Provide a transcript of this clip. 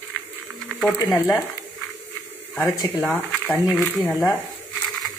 போட்டு நல்லா அரைச்சிக்கலாம். தண்ணி ஊற்றி நல்லா.